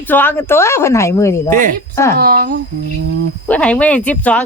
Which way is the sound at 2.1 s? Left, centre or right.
Right.